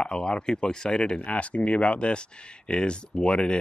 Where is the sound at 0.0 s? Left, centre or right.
Centre.